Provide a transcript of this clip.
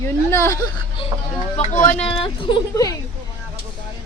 Yun na. Pakuha na ng tubig.